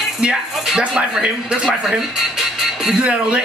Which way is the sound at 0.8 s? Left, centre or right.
Right.